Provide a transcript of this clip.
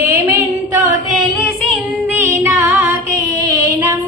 ఏమెంతో తెలిసింది నాకేనం.